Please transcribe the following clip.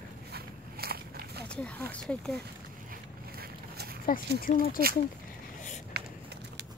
That's her house right there. It's asking too much, I think.